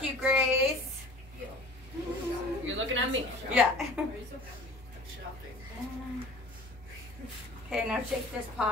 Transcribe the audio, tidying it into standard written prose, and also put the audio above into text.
You, Grace. You're looking at me. Yeah. Are you so happy? I'm shopping. Okay, now shake this pot.